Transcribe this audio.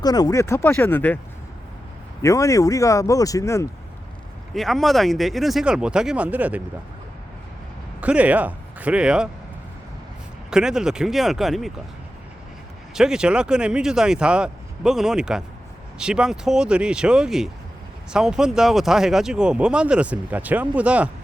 거는 우리의 텃밭이었는데 영원히 우리가 먹을 수 있는 이 앞마당인데 이런 생각을 못하게 만들어야 됩니다. 그래야 그네들도 경쟁할 거 아닙니까? 저기 전라권에 민주당이 다 먹어놓으니까 지방 토호들이 저기 사모펀드하고 다 해가지고 뭐 만들었습니까? 전부 다.